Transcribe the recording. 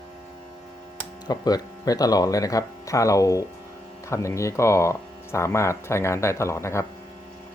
ก็เปิดไว้ตลอดเลยนะครับ ถ้าเรา ทำอย่างนี้ก็สามารถใช้งานได้ตลอดนะครับ